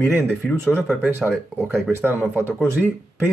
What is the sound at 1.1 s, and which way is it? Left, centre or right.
Speech, right.